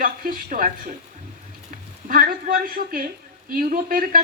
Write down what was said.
যথেষ্ট আছে। ভারতবর্ষকে ইউরোপের।